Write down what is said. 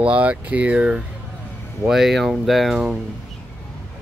Lock here, way on down.